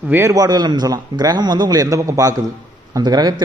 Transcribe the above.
வேறுபாடுகள் அப்படின்னு சொல்லலாம். கிரகம் வந்து உங்களை எந்த பக்கம் பார்க்குது, அந்த கிரகத்தில்.